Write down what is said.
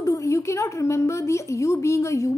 You cannot remember the you being a human.